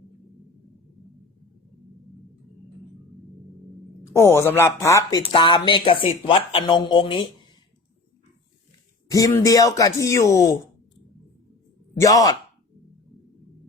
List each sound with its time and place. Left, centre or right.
4.0 s speech: centre
9.0 s speech: centre
11.9 s speech: centre